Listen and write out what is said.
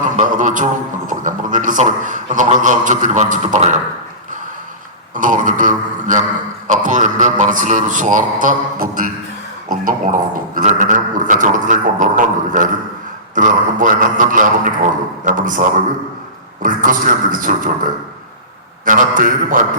അത് വെച്ചോളൂ എന്നൊക്കെ പറഞ്ഞു. ഞാൻ പറഞ്ഞില്ല സാറേ, നമ്മളെന്താ വെച്ചാൽ തീരുമാനിച്ചിട്ട് പറയാം എന്ന് പറഞ്ഞിട്ട് ഞാൻ അപ്പോൾ എന്റെ മനസ്സിലെ ഒരു സ്വാർത്ഥ ബുദ്ധി ഒന്ന് ഉണർന്നു. ഇതെങ്ങനെ ഒരു കച്ചവടത്തിലേക്ക് കൊണ്ടുവരണമല്ലോ, ഒരു കാര്യം ഇതിലിറങ്ങുമ്പോൾ അതിനെന്തൊരു ലാഭം കിട്ടണമല്ലോ. ഞാൻ പറഞ്ഞു, സാർ ഒരു റിക്വസ്റ്റ് ഞാൻ തിരിച്ചു വെച്ചോട്ടെ, ഞാൻ ആ പേര് മാറ്റി.